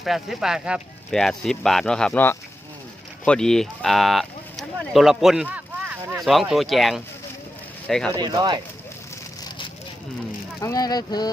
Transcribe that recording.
80 บาทครับ 80 บาทเนาะครับเนาะ พอดีตัวละปนสองตัวแจง ใช่ครับคุณพ่อ ร้อย เอาไงเลยคือ